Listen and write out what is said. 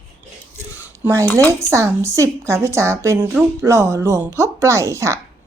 หมายเลข 30 ค่ะพี่จ๋าเป็นรูปหล่อหลวงพ่อปไหลค่ะ